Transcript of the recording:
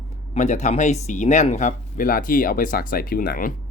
มันจะทำให้สีแน่นครับ เวลาที่เอาไปสักใส่ผิวหนัง